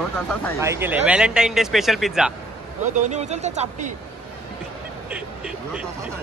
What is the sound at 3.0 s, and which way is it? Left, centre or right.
Speech, right.